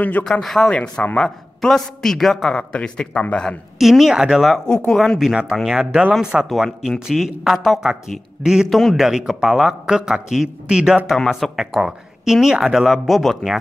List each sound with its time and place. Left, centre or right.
0.2 s a man's voice: centre
3.7 s speech: centre
4.6 s a man's voice: centre
5.2 s speech: centre
8.6 s speech: centre
8.9 s speech: centre